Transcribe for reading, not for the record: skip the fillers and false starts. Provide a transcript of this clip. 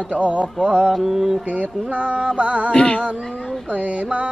Cho con kết ban quê.